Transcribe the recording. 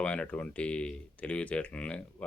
అయినటువంటి తెలివితేటలని.